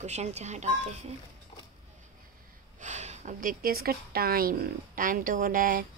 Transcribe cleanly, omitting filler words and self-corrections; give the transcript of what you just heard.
Cushion से हटाते हैं। अब देखते हैं इसका टाइम। टाइम तो हो रहा है।